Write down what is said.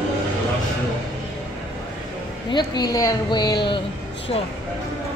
Yung killer whale show.